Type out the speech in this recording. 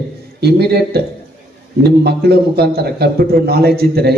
Immediate ನಿಮ್ಮ ಮಕ್ಕಳ ಮುಖಾಂತರ ಕಂಪ್ಯೂಟರ್ ನಾಲೆಜ್ ಇದ್ದರೆ.